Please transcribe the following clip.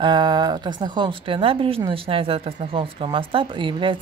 Краснохолмская набережная начинается от Краснохолмского моста и является